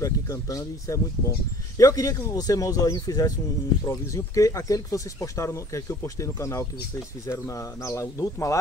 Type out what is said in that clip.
Aqui cantando, e isso é muito bom. Eu queria que você, Mozóinho, fizesse um improvisinho, porque aquele que vocês postaram, que eu postei no canal, que vocês fizeram na última live.